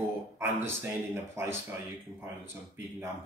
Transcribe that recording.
For understanding the place value components of big numbers.